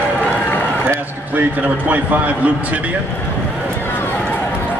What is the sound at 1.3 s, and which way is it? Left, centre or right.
A man's voice, right.